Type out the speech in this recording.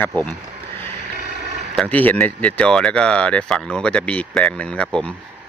ครับผม อย่างที่เห็นในจอแล้วก็ในฝั่งนู้นก็จะมีอีกแปลงหนึ่งครับผม